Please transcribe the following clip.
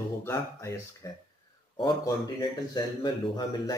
लोहे का अयस्क है। और कॉन्टिनेंटल शेल्फ में लोहा मिलना।